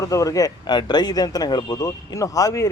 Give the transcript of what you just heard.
Dry ಇದೆ ಅಂತಲೇ ಹೇಳ್ಬೋದು. ಇನ್ನು ಹಾವೇರಿ.